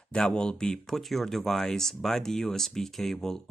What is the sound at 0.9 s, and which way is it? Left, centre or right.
Speech, centre.